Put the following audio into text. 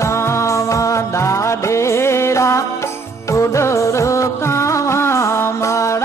डाडेरा उडर।